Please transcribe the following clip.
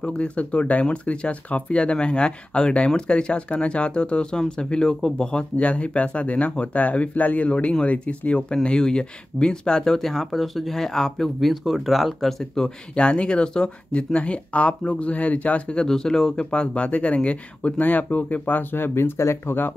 लोग देख सकते हो डायमंड्स का रिचार्ज काफ़ी ज़्यादा महंगा है। अगर डायमंड्स का रिचार्ज करना चाहते हो तो दोस्तों हम सभी लोगों को बहुत ज़्यादा ही पैसा देना होता है। अभी फिलहाल ये लोडिंग हो रही थी इसलिए ओपन नहीं हुई है। बीन्स पे आते हो तो यहाँ पर दोस्तों जो है आप लोग बीन्स को ड्राल कर सकते हो, यानी कि दोस्तों जितना ही आप लोग जो है रिचार्ज करके दूसरे लोगों के पास बातें करेंगे उतना ही आप लोगों के पास जो है बीन्स कलेक्ट होगा।